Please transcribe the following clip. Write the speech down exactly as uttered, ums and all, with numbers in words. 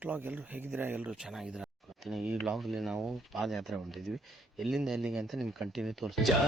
Vlog ಎಲ್ಲರೂ ಹೇಗಿದ್ದೀರಾ? ಎಲ್ಲರೂ ಚೆನ್ನಾಗಿದ್ದೀರಾ ಅನ್ಕೋತೀನಿ. ಈ ವ್ಲಾಗಲ್ಲಿ ನಾವು ಪಾದಯಾತ್ರೆ ಹೊಂಟಿದ್ವಿ. ಎಲ್ಲಿಂದ ಎಲ್ಲಿಗೆ ಅಂತ ನಿಮ್ಗೆ ಕಂಟಿನ್ಯೂ ತೋರಿಸ್ತೀನಿ.